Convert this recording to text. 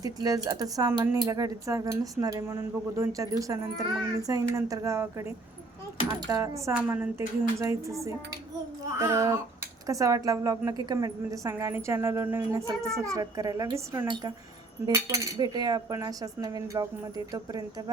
तिथलंच आता सामान न्यायला गाडीत जागा नसणार आहे, म्हणून बघू 2-4 दिवसानंतर मग मी जाईन नंतर गावाकडे. आता सामान आणि ते घेऊन जायचंच आहे. तर कसा वाटला व्लॉग नक्की कमेंटमध्ये सांगा आणि चॅनलवर नवीन असेल तर सबस्क्राईब करायला विसरू नका. भेटूया आपण अशाच नवीन ब्लॉगमध्ये, तोपर्यंत.